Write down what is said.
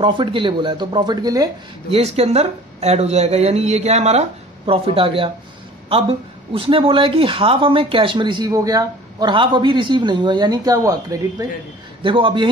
Profit के लिए बोला है, तो प्रॉफिट के लिए ये इसके अंदर ऐड हो जाएगा, यानी ये क्या है हमारा प्रॉफिट आ गया। अब उसने बोला है कि हाफ हमें कैश में रिसीव हो गया और हाफ अभी रिसीव नहीं हुआ, यानी क्या हुआ, क्रेडिट पे। देखो अब यही।